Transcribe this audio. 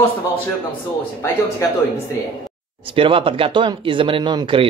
Просто в волшебном соусе. Пойдемте готовить быстрее. Сперва подготовим и замаринуем крылья.